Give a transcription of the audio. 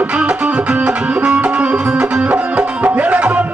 मेरे।